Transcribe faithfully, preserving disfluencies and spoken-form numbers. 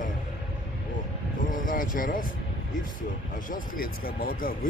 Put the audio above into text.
О, раз, и все. А сейчас хрен молока.